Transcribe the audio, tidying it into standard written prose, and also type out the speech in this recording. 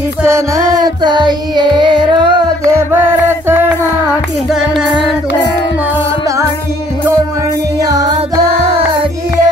किसने चाहिए रोज बरसना, किसने धूमा दानी सोवनिया जागिए।